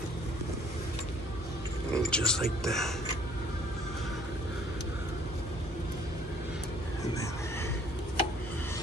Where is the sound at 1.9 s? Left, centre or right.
Centre.